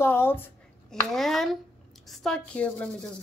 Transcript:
Salt and stock cube. Let me just